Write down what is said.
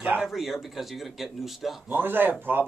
Come every year because you're going to get new stuff. As long as I have problems.